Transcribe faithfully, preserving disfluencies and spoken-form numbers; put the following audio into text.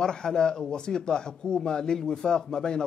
مرحلة وسيطة حكومة للوفاق ما بين.